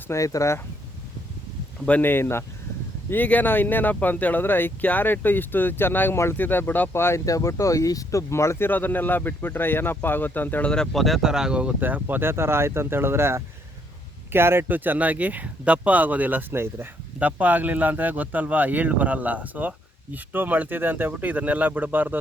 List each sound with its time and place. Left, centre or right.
0.1 s speech: left
1.9 s speech: left
6.9 s speech: left
7.3 s speech: left
8.3 s speech: left
10.9 s speech: centre
11.2 s speech: centre
11.8 s speech: right
16.5 s speech: right
17.2 s speech: right